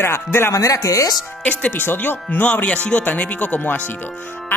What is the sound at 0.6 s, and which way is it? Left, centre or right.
Speech, left.